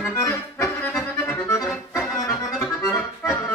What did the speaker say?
(no speech)